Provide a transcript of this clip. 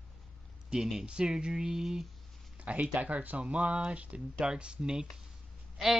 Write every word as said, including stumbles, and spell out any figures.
D N A Surgery. I hate that card so much. The Dark Snake. Hey!